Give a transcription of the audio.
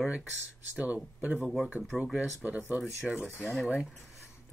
Lyrics, still a bit of a work in progress, but I thought I'd share it with you anyway.